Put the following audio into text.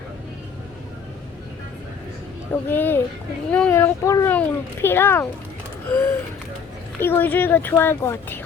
여기 공룡이랑 뽀로랑 루피랑 이거 이준이가 좋아할 것 같아요.